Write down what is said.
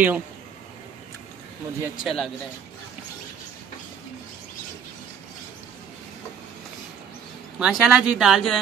हूँ, मुझे अच्छा लग रहा है माशाल्लाह जी। दाल जो है।